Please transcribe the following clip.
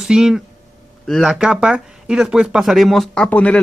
Sin la capa y después pasaremos a ponerle